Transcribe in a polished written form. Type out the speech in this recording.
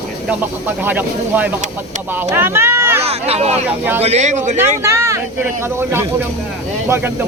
Na makapaghanap buhay, makapagtrabaho. Tama! Tama. Ang galing, ang galing. Now na! Medyo nagkaroon na ako ng magandang